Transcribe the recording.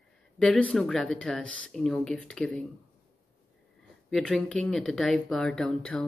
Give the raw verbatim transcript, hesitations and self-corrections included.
There is no gravitas in your gift giving. We are drinking at a dive bar downtown.